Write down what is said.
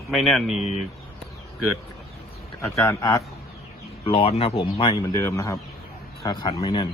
ไม่แน่นนี่ เกิด อาการอาร์ค ร้อนครับผมไหม้เหมือนเดิมนะครับ ถ้าขันไม่แน่น